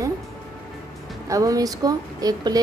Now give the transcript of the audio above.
अब हम इसको एक प्लेट।